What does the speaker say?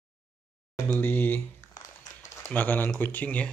Beli makanan kucing ya.